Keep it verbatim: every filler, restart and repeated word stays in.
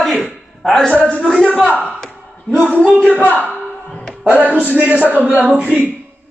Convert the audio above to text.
Rire. Aïcha a dit: ne riez pas, ne vous moquez pas. Elle a considéré ça comme de la moquerie.